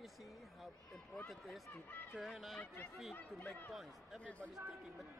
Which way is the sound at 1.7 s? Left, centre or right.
Left.